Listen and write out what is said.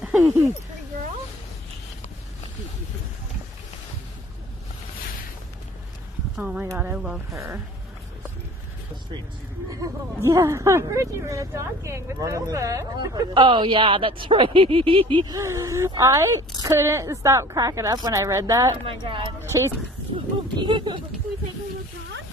Pretty girl. Oh my god, I love her. The streets. Yeah. I heard you were talking with Nova. Oh yeah, that's right. I couldn't stop cracking up when I read that. Oh my god. Chase. So cute. Can we take a look on?